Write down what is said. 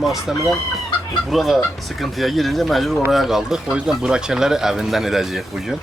İstəmirəm. Burada sıkıntıya girince mecbur oraya kaldık. O yüzden brakerleri evinden edeceğiz bugün.